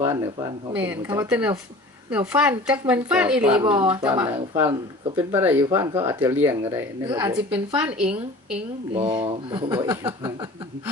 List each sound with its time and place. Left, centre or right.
0.0 s a woman's voice: centre
3.6 s a woman's voice: centre
8.9 s speech: centre